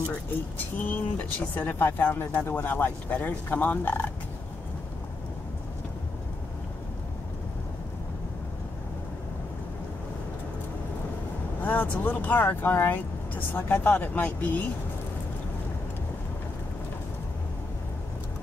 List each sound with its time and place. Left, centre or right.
0.6 s speech: left
11.6 s speech: left